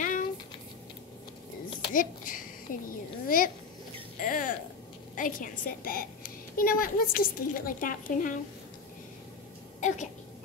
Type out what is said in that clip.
Now, zip, zip. Ugh, I can't zip it. You know what? Let's just leave it like that for now. Okay.